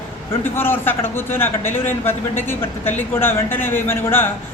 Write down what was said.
24 hours అక్కడ కూర్చొని అక్కడ డెలివరీ అయిన ప్రతి బిడ్డకి, ప్రతి తల్లికి కూడా వెంటనే వేయమని కూడా.